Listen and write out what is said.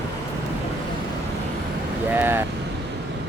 Yeah.